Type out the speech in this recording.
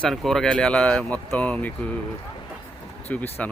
కూరగాయలు ఎలా మొత్తం మీకు చూపిస్తాను.